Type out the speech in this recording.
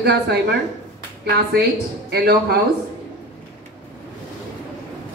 Simon, class 8, Yellow House.